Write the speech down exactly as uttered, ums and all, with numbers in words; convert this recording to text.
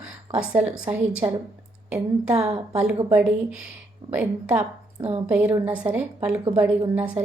అస్సలు సహించరు. ఎంత పలుకుబడి, ఎంత పేరున్నా సరే, పలుకుబడి ఉన్నా సరే.